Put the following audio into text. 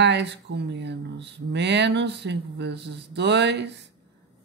Mais com menos, menos, 5 vezes 2,